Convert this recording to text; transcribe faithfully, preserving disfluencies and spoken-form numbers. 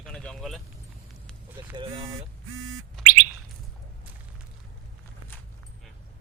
এখানে জঙ্গলে ওকে ছেড়ে দেওয়া হবে।